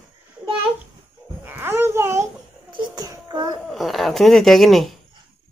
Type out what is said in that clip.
তুমি যাইতায় কি নি?